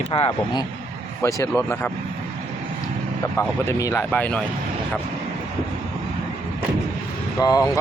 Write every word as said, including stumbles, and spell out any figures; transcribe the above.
ผ้าผม ไว้เช็ดรถนะครับ กระเป๋าก็จะมีหลายใบหน่อยนะครับ กองก็